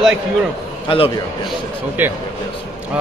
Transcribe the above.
Like Europe? I love Europe, yes. Okay. Yes.